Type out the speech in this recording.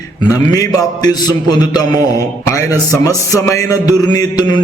నమ్మి బాప్తిసం పొందుతామో ఆయన సమస్తమైన దుర్నీతి నుండి.